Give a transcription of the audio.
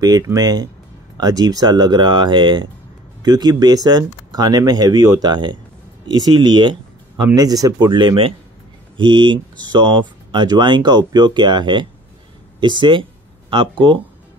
पेट में अजीब सा लग रहा है, क्योंकि बेसन खाने में हैवी होता है। इसीलिए हमने जैसे पुडले में हींग, सौंफ, अजवाइन का उपयोग किया है। इससे आपको।